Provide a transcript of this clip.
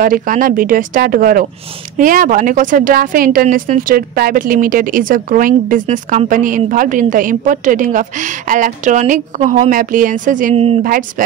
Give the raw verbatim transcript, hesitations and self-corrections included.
गरिकन video start गरौँ। यहाँ भनेको छ, Drafe International Trade Private Limited is a growing business company involved in the import trading of electronic home appliances, invites।